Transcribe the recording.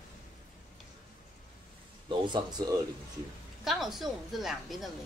楼上是二邻居。刚好是我们这两边的邻。